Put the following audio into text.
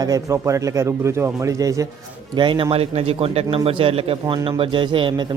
ગાય proper એટલે કે રૂબરૂ જોવા મળી જાય છે. ગાયના માલિકના જે કોન્ટેક્ટ નંબર છે, એટલે કે ફોન નંબર જે છે, એ મેં તમને.